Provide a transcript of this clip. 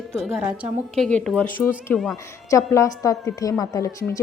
घराच्या मुख्य गेटवर शूज किंवा चपला असतात, तिथे माता लक्ष्मीची.